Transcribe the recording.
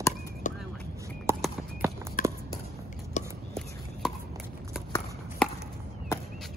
1 and 1.